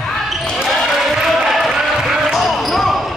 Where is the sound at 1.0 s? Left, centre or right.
Centre.